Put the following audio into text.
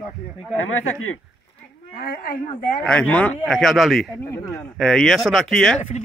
A irmã é essa aqui. A irmã dela. A irmã é aquela dali. É, e essa daqui é?